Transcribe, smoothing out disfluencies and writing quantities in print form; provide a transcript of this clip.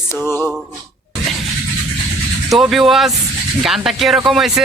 তো ভিউয়ার্স, গানটা কিরকম হয়েছে?